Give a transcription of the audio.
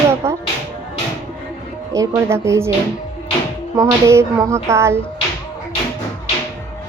ব্যাপার। এরপরে দেখো এই যে মহাদেব, মহাকাল।